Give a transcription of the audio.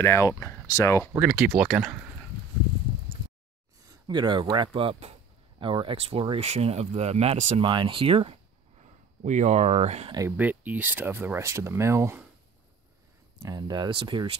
Out, so we're going to keep looking. I'm going to wrap up our exploration of the Madison Mine here. We are a bit east of the rest of the mill, and this appears